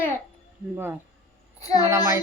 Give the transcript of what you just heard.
बर, मला माहित.